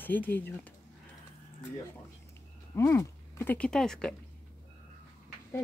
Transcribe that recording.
Соседи идет. Это китайская.